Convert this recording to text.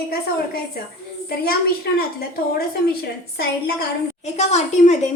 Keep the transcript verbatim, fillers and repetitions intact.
हे कसं ओळखायचं? तर या मिश्रणातलं थोडंसं मिश्रण साईडला काढून एका वाटीमध्ये.